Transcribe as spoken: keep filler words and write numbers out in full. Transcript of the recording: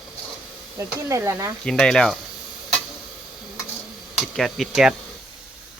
ก็กินได้แล้วนะ กินได้แล้ว ปิดแก๊สปิดแก๊ส